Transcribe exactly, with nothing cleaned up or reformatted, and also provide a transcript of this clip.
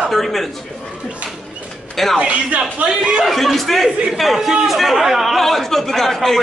thirty minutes. An hour. He's not playing you? Can you stay? Hey, can you stay? No, it's not the guy. Hey,